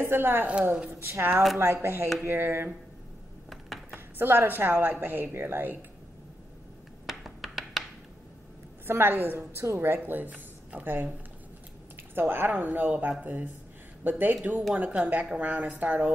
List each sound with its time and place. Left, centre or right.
0.0 s a woman's voice: right
3.4 s a sound: centre
3.9 s a woman's voice: right
7.1 s a sound: centre
8.8 s a woman's voice: right
10.0 s a woman's voice: right
12.2 s a woman's voice: right